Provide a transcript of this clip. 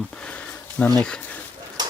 На них.